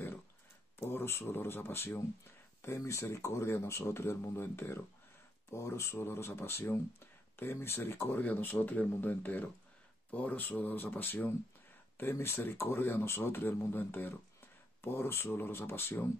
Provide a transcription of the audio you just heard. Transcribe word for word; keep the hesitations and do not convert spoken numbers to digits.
Por su dolorosa pasión, ten misericordia de nosotros y del mundo entero. Por su dolorosa pasión, ten misericordia de nosotros y del mundo entero. Por su dolorosa pasión, ten misericordia de nosotros y del mundo entero. Por su dolorosa pasión,